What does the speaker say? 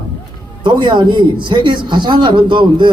동해안이 세계에서 가장 아름다운데.